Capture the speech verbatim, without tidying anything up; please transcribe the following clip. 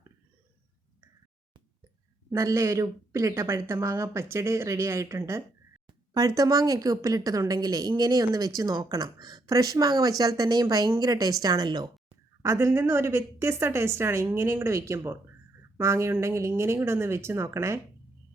നല്ലൊരു ഉപ്പിലിട്ട പഴുത്ത മാങ്ങ പച്ചടി റെഡി ആയിട്ടുണ്ട്. പഴുത്ത മാങ്ങയൊക്കെ ഉപ്പിലിട്ടതുണ്ടെങ്കിൽ ഇങ്ങനെയൊന്ന് വെച്ച് നോക്കണം. ഫ്രഷ് മാങ്ങ വെച്ചാൽ തന്നെയും ഭയങ്കര ടേസ്റ്റാണല്ലോ. അതിൽ നിന്നും ഒരു വ്യത്യസ്ത ടേസ്റ്റാണ് ഇങ്ങനെയും കൂടെ വെക്കുമ്പോൾ. മാങ്ങയുണ്ടെങ്കിൽ ഇങ്ങനെയും കൂടെ ഒന്ന് വെച്ച് നോക്കണേ.